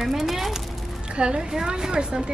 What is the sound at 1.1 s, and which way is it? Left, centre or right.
A woman's voice, right.